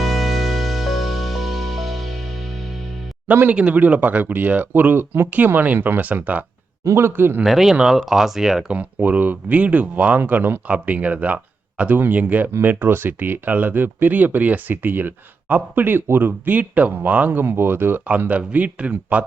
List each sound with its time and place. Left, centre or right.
0.0 s music: centre
3.2 s speech: right
3.5 s speech: centre
6.8 s speech: right
7.4 s speech: centre
8.7 s speech: right
18.2 s speech: right